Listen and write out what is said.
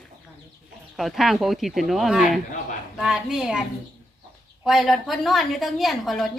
เขาทางพระอุทิศเนาะแม่ บาดนี่อัน ข่อยรถเพิ่นนอนอยู่ตั้งเฮียนข่อยรถ